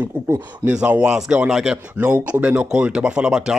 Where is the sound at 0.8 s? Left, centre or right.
Centre.